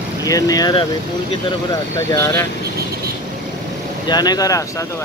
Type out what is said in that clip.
ये नया रावी पुल की तरफ रास्ता जा रहा है, जाने का रास्ता तो।